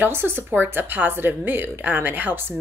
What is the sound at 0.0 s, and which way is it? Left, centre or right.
Speech, right.